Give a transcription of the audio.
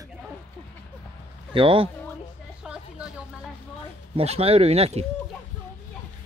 Jó? Úristen, Sanci, nagyon meleg van. Most már örülj neki.